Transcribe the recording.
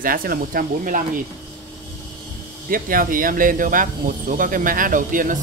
Giá sẽ là 145.000. Tiếp theo thì em lên cho bác một số các cái mã đầu tiên nó.